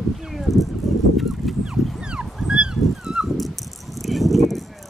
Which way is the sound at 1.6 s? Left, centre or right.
Centre.